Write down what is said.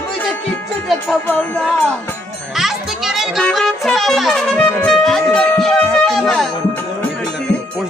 মুই যে কিচ্ছু দেখা পাও না। আজ তুই কেন এরকম করেছিস বাবা? আজ তোর কি হয়েছে বাবা?